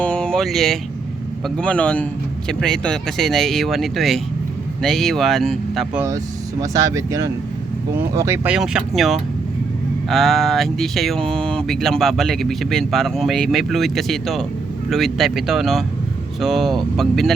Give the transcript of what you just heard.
Molye, pag gumanon, siyempre ito kasi naiiwan ito eh. Naiiwan, tapos sumasabit, ganun. Kung okay pa yung shock nyo, hindi siya yung biglang babalik. Ibig sabihin, parang kung may fluid kasi ito. Fluid type ito, no? So, pag binalik